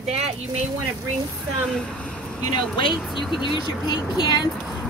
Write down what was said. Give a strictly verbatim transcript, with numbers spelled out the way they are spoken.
That you may want to bring some, you know, weights. You can use your paint cans.